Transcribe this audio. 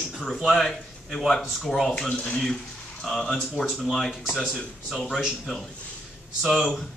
Threw a flag, they wiped the score off under the new unsportsmanlike excessive celebration penalty. So.